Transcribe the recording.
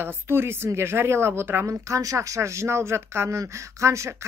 Сторисімде жариялап отырамын, қанша ақша жиналып жатқанын, қанша.